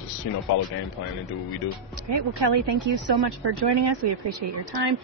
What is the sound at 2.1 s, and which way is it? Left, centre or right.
Speech, right.